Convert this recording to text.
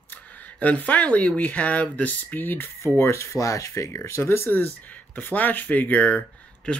And then finally, we have the Speed Force Flash figure. So this is the Flash figure, just